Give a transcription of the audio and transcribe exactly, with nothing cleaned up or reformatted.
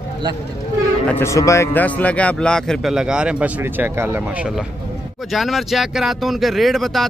लाख। अच्छा, सुबह एक दस लगा, अब लाख रुपए लगा रहे हैं। बछड़ी चेक कर ले माशाल्लाह। को जानवर चेक कराता हूँ, उनके रेट बता।